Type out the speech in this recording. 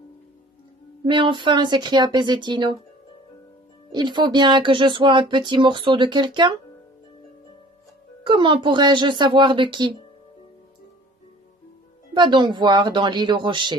Mais enfin, s'écria Pesettino, il faut bien que je sois un petit morceau de quelqu'un. Comment pourrais-je savoir de qui? Va donc voir dans l'île aux rochers.